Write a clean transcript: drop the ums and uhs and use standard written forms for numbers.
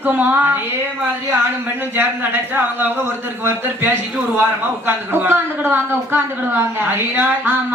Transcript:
அதே மாதிரி ஆணும் பெண்ணும் சேர்ந்து அடைச்சா அவங்க அவங்க ஒருத்தருக்கு ஒருத்தர் பேசிட்டு ஒரு வாரமா உட்கார்ந்துக்கிடுவாங்க. உட்கார்ந்துக்கிடுவாங்க. ஆகையினால்.